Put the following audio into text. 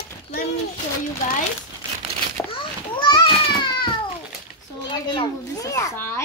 Let me show you guys. Wow! So we're gonna move this aside.